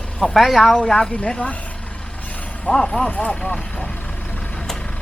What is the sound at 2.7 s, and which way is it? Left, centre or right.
Speech, centre.